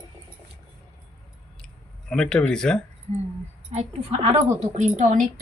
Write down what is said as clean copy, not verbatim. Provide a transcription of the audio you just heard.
অনেকটা বেরিয়েছে, হ্যাঁ? আর একটু আরো হতো ক্রিমটা অনেকটা।